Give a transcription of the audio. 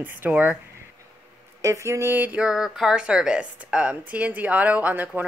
Store. If you need your car serviced, T&D Auto on the corner.